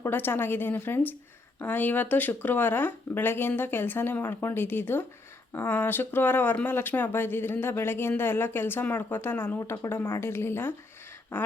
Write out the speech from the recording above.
ಕೂಡ ಚೆನ್ನಾಗಿದ್ದೀನಿ ಫ್ರೆಂಡ್ಸ್. ಇವತ್ತು ಶುಕ್ರವಾರ, ಬೆಳಗ್ಗೆಯಿಂದ ಕೆಲಸನೇ ಮಾಡ್ಕೊಂಡಿದ್ದಿದ್ದು. ಶುಕ್ರವಾರ ವರಮಹಾಲಕ್ಷ್ಮಿ ಹಬ್ಬ ಇದ್ದಿದ್ದರಿಂದ ಬೆಳಗ್ಗೆಯಿಂದ ಎಲ್ಲ ಕೆಲಸ ಮಾಡ್ಕೋತಾ ನಾನು ಊಟ ಕೂಡ ಮಾಡಿರಲಿಲ್ಲ.